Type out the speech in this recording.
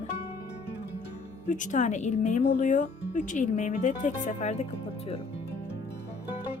3 tane ilmeğim oluyor. 3 ilmeğimi de tek seferde kapatıyorum.